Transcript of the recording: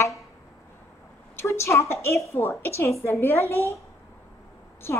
To check if it is really can.